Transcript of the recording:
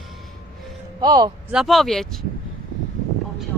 O, zapowiedź.